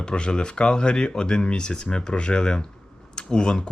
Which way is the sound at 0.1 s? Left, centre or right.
Left.